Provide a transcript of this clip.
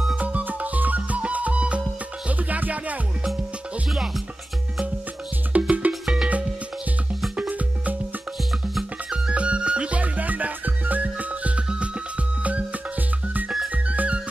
Obi ka aka anyị awụrụ. Okwila. Igwe yi nda.